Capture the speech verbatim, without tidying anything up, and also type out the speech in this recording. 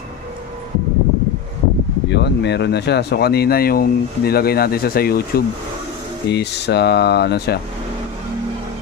Yun, meron na siya. So kanina yung nilagay natin sa, sa YouTube is uh, ano siya.